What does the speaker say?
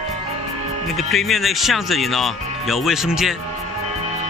那个对面那个巷子里呢，有卫生间。